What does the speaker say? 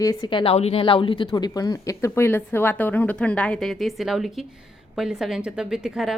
AC काय लावली नाही, लावली होती थोडी, पण एकतर पहिलंच वातावरण एवढं थंड आहे, त्याच्यात AC लावली की पहिले सगळ्यांच्या तब्येती खराब.